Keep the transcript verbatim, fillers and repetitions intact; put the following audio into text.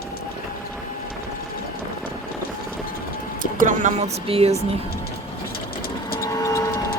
Ogromna moc bije z nich.